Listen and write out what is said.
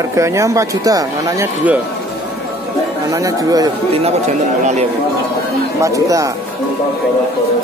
Harganya 4 juta, anaknya dua. Anaknya dua ya, betina apa jantan lali aku. 4 juta.